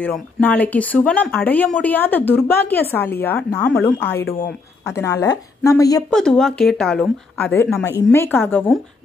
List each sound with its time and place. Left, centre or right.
0.0 s speech: centre
4.0 s speech: left
4.8 s speech: centre
6.0 s speech: centre